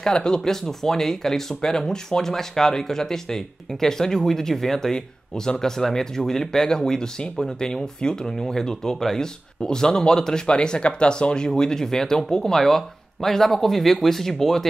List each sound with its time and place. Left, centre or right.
0.0 s speech: centre
0.4 s speech: centre